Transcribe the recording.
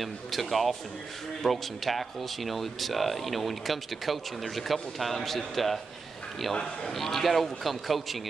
Took off and broke some tackles. You know, it's you know, when it comes to coaching, there's a couple times that you know, you got to overcome coaching.